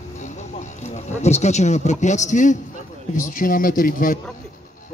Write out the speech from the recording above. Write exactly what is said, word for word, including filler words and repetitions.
Прескачане на препятствие, височина метър и двайсет.